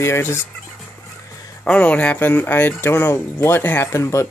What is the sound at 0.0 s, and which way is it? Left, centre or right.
Speech, left.